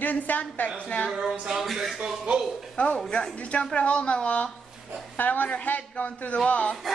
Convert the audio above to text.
Doing the sound effects now. Doing her own sound effects, folks. Whoa! Oh, just don't put a hole in my wall. I don't want her head going through the wall.